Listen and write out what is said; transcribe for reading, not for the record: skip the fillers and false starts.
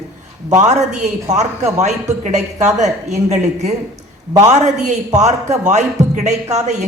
பாரதியை பார்க்க வாய்ப்பு கிடைக்காத எங்களுக்கு, பாரதியை பார்க்க வாய்ப்பு கிடைக்காத.